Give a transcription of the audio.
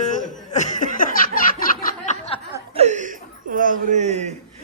बापरे.